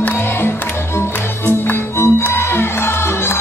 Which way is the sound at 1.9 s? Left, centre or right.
Left.